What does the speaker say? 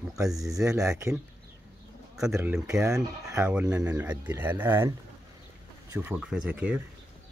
مقززة، لكن قدر الإمكان حاولنا أن نعدلها. الآن شوف وقفتها كيف.